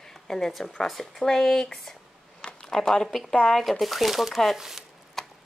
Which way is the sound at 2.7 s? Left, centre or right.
Centre.